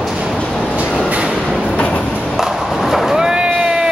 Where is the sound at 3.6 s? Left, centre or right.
Centre.